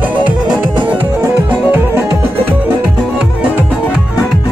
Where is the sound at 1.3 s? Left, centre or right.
Right.